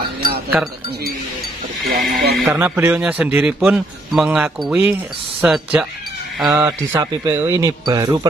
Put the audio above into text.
Karena beliaunya sendiri pun mengakui sejak di sapi PO ini baru.